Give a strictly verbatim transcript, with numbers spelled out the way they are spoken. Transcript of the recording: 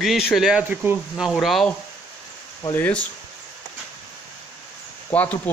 Guincho elétrico na Rural. Olha isso. quatro por